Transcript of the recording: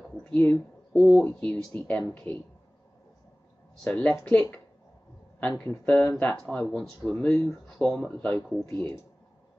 View or use the M key. So left click and confirm that I want to remove from local view.